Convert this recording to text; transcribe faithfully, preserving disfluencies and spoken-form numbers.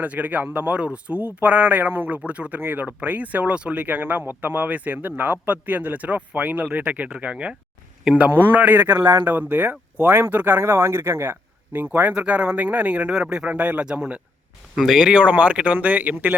கிடைக்கும். அந்த மாதிரி ஒரு சூப்பரான இடம் உங்களுக்கு பிடிச்சி கொடுத்துருங்க. இதோட ப்ரைஸ் எவ்வளோ சொல்லியிருக்காங்கன்னா, மொத்தமாகவே சேர்ந்து நாற்பத்தி அஞ்சு லட்ச ரூபா ஃபைனல் ரேட்டை கேட்டிருக்காங்க. இந்த முன்னாடி இருக்கிற லேண்டை வந்து கோயம்புத்தூர்காரங்க தான் வாங்கியிருக்காங்க. நீங்கள் கோயம்புத்தூர்காரங்க வந்தீங்கன்னா நீங்கள் ரெண்டு பேரும் அப்படியே ஃப்ரெண்ட் ஆயிடலாம் ஜம்முன்னு. இந்த ஏரியாவோட மார்க்கெட் வந்து எம்டி.